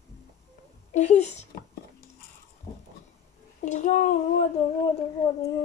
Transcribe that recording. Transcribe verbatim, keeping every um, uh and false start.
Льем воду, воду, воду.